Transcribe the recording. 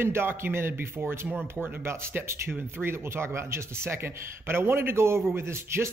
Been documented before. It's more important about steps 2 and 3 that we'll talk about in just a second. But I wanted to go over with this just